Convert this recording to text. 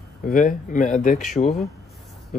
ומהדק שוב.